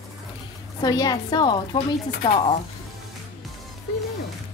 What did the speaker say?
So yeah, so do you want me to start off? Free meal.